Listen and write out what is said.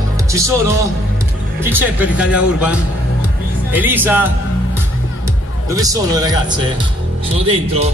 Ci sono? Chi c'è per Italia Urban? Elisa? Dove sono le ragazze? Sono dentro?